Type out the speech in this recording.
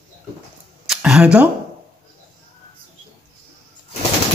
هذا.